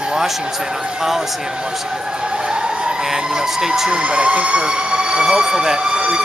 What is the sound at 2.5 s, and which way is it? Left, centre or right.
Speech, centre.